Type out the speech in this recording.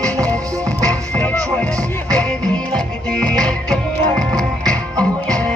Lips, perfect tracks, baby, لگدی اے killer. Oh yeah.